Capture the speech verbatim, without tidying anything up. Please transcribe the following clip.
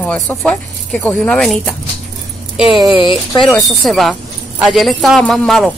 Eso fue que cogí una venita. Eh, pero eso se va. Ayer estaba más malo.